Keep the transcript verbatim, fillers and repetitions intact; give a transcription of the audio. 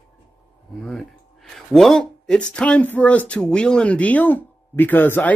All right. Well, it's time for us to wheel and deal because I.